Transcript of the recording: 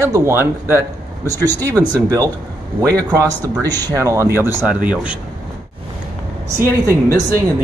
And the one that Mr. Stephenson built way across the British Channel on the other side of the ocean. See anything missing in the